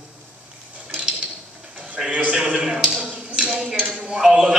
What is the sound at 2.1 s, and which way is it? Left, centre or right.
Speech, right.